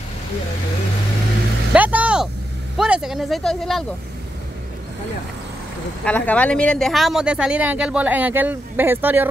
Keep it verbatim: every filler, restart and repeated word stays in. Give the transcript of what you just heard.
¡Beto! Apúrese, que necesito decirle algo. A las cabales, miren, dejamos de salir en aquel, en aquel vejestorio.